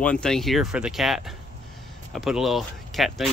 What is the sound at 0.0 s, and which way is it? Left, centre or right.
Speech, centre.